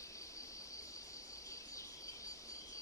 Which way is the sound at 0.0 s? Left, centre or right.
Left.